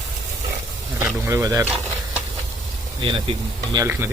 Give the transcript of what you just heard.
એટલે ડુંગળી વધારે એ નથી, મેલ્ટ નથી.